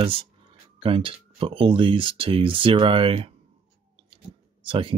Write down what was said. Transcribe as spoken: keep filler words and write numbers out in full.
Going to put all these to zero so I can